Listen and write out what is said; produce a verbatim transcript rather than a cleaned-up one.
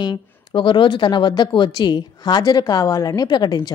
ఒకరోజు తన వద్దకు వచ్చి హాజరు కావాలని ప్రకటించాడు.